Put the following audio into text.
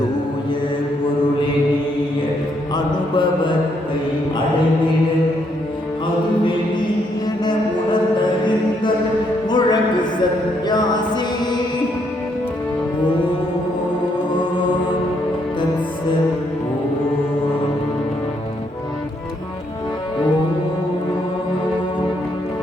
தூய பொருளெளிய அனுபவத்தை அடைந்திட அதுவே நீ என உணர்ந்தறிந்த முழங்கு சந்நியாசி. ஓம் தத்சத் ஓம். ஓம்.